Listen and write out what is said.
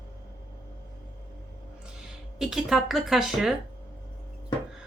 2 tatlı kaşığı.